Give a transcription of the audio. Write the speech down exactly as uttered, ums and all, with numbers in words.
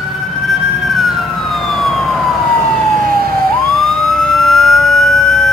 (no speech)